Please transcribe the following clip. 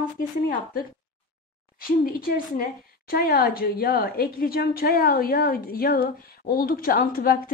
Maskesini yaptık. Şimdi içerisine çay ağacı yağı ekleyeceğim. Çay yağı oldukça antibakteriyel.